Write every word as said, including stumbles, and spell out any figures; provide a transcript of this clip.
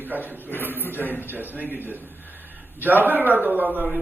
Birkaç gün sonra cahil içerisine gireceğiz. Cabir radıyallahu anh.